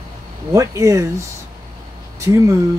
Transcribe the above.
What is Temu?